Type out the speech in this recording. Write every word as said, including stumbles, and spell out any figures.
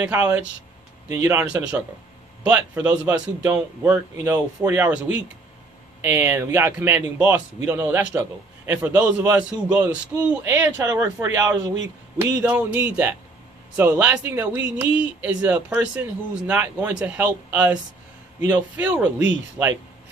In college, then you don't understand the struggle. But for those of us who don't work, you know, forty hours a week and we got a commanding boss, we don't know that struggle. And for those of us who go to school and try to work forty hours a week, we don't need that. So the last thing that we need is a person who's not going to help us, you know, feel relief, like